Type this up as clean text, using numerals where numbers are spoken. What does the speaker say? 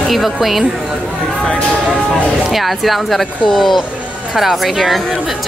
Evil Queen. Yeah, and see that one's got a cool cutout right here.